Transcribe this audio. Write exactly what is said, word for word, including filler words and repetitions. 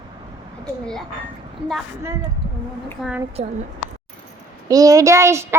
പറ്റുന്നില്ല. എന്റെ അമ്മയുടെ അടുത്ത് കൊണ്ടുവന്ന് കാണിച്ചു തന്നു. വീഡിയോ ഇഷ്ടം.